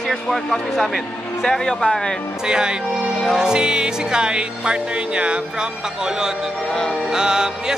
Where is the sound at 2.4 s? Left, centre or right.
Centre.